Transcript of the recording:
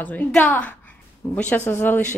Да. Бо зараз залишиться.